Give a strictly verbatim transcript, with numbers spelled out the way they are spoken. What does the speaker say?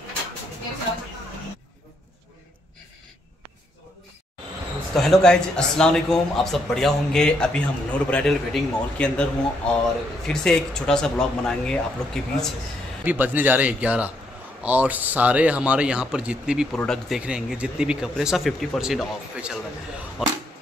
तो hello guys, अस्सलाम वालेकुम। आप सब बढ़िया होंगे। अभी हम नूर bridal wedding mall के अंदर हूँ और फिर से एक छोटा सा ब्लॉग बनाएंगे आप लोग के बीच। अभी बजने जा रहे हैं ग्यारह और सारे हमारे यहाँ पर जितने भी प्रोडक्ट देख रहे हैं, जितने भी कपड़े, सब fifty percent of पे चल रहे हैं। और।